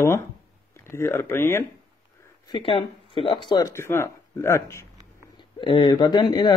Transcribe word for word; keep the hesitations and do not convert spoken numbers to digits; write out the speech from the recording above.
هي أربعين في كم؟ في الأقصى ارتفاع ال H. إيه بعدين إلى.